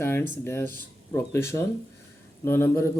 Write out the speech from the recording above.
Kinds dash profession. 9 নম্বরে।